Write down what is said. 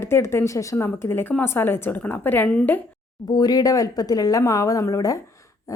എടുത്തതിന് ശേഷം നമുക്കിതിലേക്ക് മസാല വെച്ച് കൊടുക്കണം. അപ്പോൾ 2 പൂരിയുടെ വലുപ്പത്തിലുള്ള മാവ് നമ്മളിവിടെ